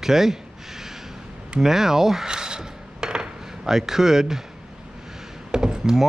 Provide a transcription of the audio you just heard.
Okay, now I could mark.